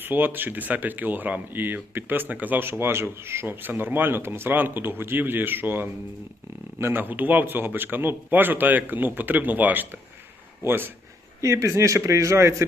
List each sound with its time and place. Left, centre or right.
0.0 s speech: right
11.3 s speech: right